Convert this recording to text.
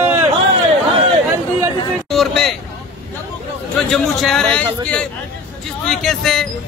तौर पे जो जम्मू शहर है, इसके जिस तरीके से।